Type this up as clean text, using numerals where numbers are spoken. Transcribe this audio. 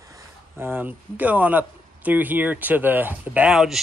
Go on up through here to the bow, just